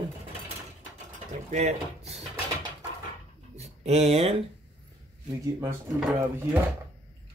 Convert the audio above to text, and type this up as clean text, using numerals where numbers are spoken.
Like that. And let me get my screwdriver here.